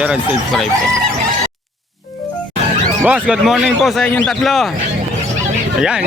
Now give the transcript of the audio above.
And subscribe po. Boss, good morning po sa inyong tatlo. Ayan.